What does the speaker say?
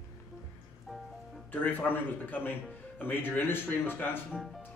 Dairy farming was becoming a major industry in Wisconsin.